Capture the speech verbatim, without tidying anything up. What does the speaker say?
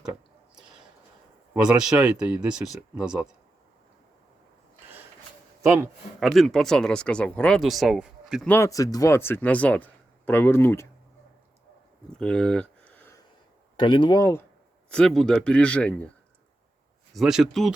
Возвращаєте її десь ось назад. Там один пацан розказав, градусів п'ятнадцять-двадцять назад провернуть е, коленвал, це буде опереження. Значить, тут.